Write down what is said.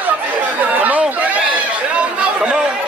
Come on. Come on.